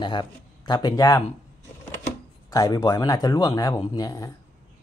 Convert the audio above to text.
นะครับ ถ้าเป็นย่าม ใส่บ่อยๆมันอาจจะร่วงนะครับผมเนี่ย